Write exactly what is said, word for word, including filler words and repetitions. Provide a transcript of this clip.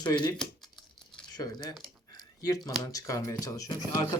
Söyleyeyim. Şöyle yırtmadan çıkarmaya çalışıyorum. Şu arka